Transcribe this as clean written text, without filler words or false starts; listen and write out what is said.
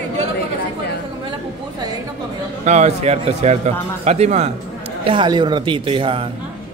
Yo lo conocí cuando se comió la pupusa y ahí no comió. No, es cierto, es cierto. Fátima, déjale un ratito, hija.